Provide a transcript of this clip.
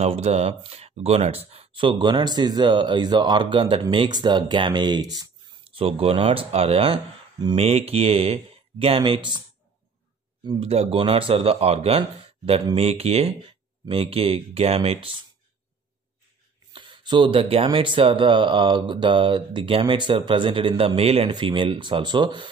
Of the gonads. So gonads is the organ that makes the gametes. So gonads are make a gametes. The gonads are the organ that make a gametes. So the gametes are the gametes are presented in the male and females also.